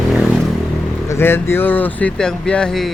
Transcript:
Cagayan de Oro City ang biyahe.